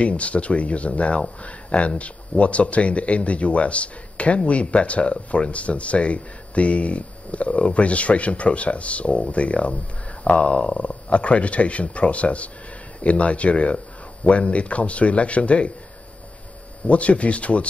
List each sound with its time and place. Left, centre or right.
0.0 s speech: left
16.8 s speech: left